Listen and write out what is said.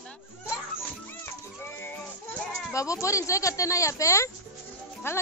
बाबू बहुत एंजॉय करते ना यहाँ पे।